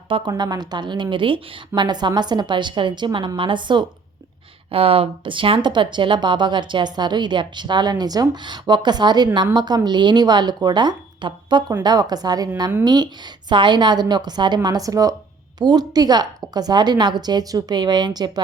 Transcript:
తప్పకుండా మన తల నిమిరి మన సమస్యను పరిష్కరించి మన మనస్సు శాంతపరిచేలా బాబాగారు చేస్తారు. ఇది అక్షరాల నిజం. ఒక్కసారి నమ్మకం లేని వాళ్ళు కూడా తప్పకుండా ఒకసారి నమ్మి సాయినాథుని ఒకసారి మనసులో పూర్తిగా ఒకసారి నాకు చేసి చూపేయని చెప్పి.